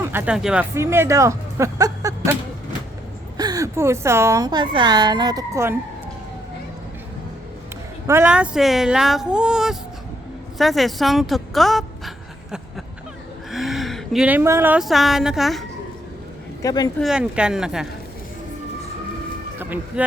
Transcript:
อาตังจะแบบ fumer dehors พูดสองภาษานะคะทุกคน Voilà, c'est la rouge. Ça, c'est Centre Coop อยู่ในเมืองลอซานนะคะ ก็เป็นเพื่อนกันนะคะ ก็เป็นเพื่อน